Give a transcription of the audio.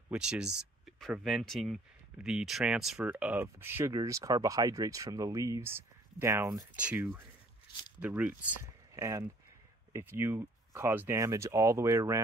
which is preventing the transfer of sugars, carbohydrates from the leaves down to the roots. And if you cause damage all the way around,